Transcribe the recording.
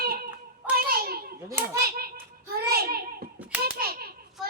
Hooray! Galing ah. Hooray! Hep hep!